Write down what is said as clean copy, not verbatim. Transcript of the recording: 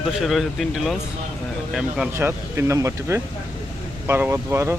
উদ্দেশ্যে রয়েছে তিনটি লঞ্চ, এম খান 7 3 নম্বর টিপে, পারাবত 12।